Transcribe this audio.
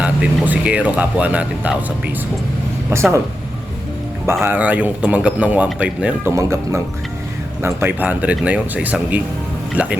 Natin musikero, kapwa natin tao sa Facebook. Pasound. Baka nga yung tumanggap ng 1.5 na yun, tumanggap ng 500 na yun sa isang gig. Laki.